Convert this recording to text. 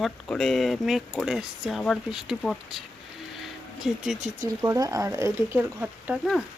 Hot করে মেঘ করে এসছে, আবার বৃষ্টি পড়ছে ঝিরঝির ঝিরঝির করে। আর এদিকের ঘরটা না।